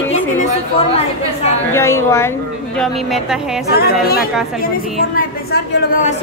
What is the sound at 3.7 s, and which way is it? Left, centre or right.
A woman's voice, left.